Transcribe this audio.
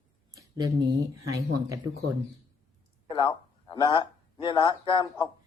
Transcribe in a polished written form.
เรื่องนี้หายห่วงกันทุกคน แล้วนะฮะเนี่ยนะฮะแก้มเอา